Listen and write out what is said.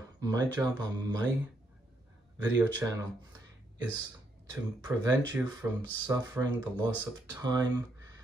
My job on my video channel is to prevent you from suffering the loss of time,